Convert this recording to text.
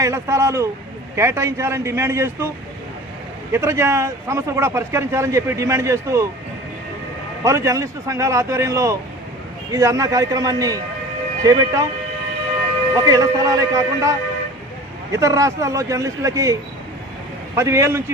ఇళ్ల స్థలాలు కేటాయించాలని డిమాండ్ చేస్తూ, ఇతర సమస్యలు కూడా పరిష్కరించాలని చెప్పి డిమాండ్ చేస్తూ పలు జర్నలిస్టు సంఘాల ఆధ్వర్యంలో ఈ ధర్నా కార్యక్రమాన్ని చేపట్టాం. ఒక ఇళ్ల స్థలాలే కాకుండా ఇతర రాష్ట్రాల్లో జర్నలిస్టులకి 10,000 నుంచి